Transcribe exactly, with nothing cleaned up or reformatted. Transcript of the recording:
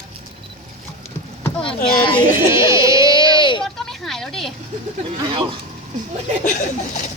นั่นไง รถก็ไม่หายแล้วดิ ไม่มีใครเอา